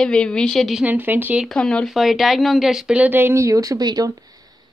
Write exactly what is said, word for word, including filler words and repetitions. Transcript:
Vil vise jer Disney Fancy en komma nul, for der er ikke nogen, der har spillet det inde i YouTube-videoen.